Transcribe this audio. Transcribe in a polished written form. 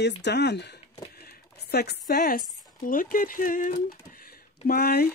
It's done. Success. Look at him. My